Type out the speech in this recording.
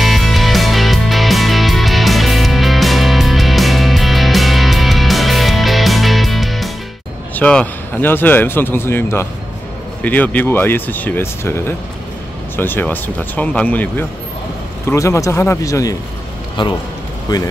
자, 안녕하세요. 엠손 정승윤입니다. 드디어 미국 ISC West 전시에 왔습니다. 처음 방문이고요. 들어오자마자 한화비전이 바로 보이네요.